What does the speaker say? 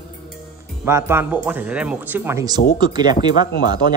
Và toàn bộ có thể thấy đây một chiếc màn hình số cực kỳ đẹp khi bác mở to.